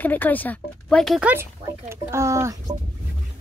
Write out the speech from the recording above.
A bit closer. White code card? White code card.